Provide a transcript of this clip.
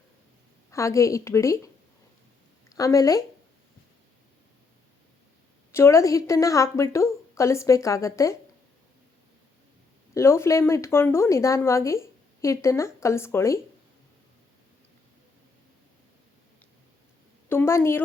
ಹಾಗೆ ಇಟ್ಬಿಡಿ. ಆಮೇಲೆ ಜೋಳದ ಹಿಟ್ಟನ್ನು ಹಾಕಿಬಿಟ್ಟು ಕಲಿಸ್ಬೇಕಾಗತ್ತೆ. ಲೋ ಫ್ಲೇಮ್ ಇಟ್ಕೊಂಡು ನಿಧಾನವಾಗಿ ಹಿಟ್ಟನ್ನು ಕಲಿಸ್ಕೊಳ್ಳಿ. ತುಂಬ ನೀರು.